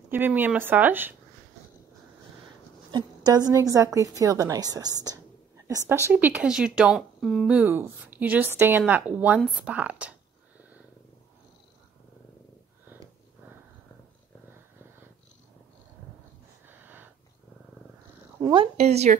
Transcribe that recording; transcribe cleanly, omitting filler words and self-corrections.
Giving me a massage? It doesn't exactly feel the nicest, especially because you don't move. You just stay in that one spot. What is your